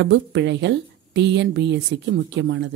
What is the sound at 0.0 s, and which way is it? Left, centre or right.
A woman's voice, right.